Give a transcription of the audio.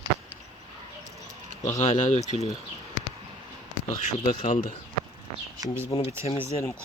Bak hala dökülüyor. Bak şurada kaldı. Şimdi biz bunu bir temizleyelim.